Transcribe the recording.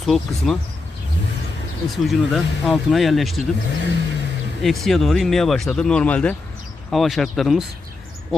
Soğuk kısmı. Isı ucunu da altına yerleştirdim. Eksiye doğru inmeye başladı. Normalde hava şartlarımız.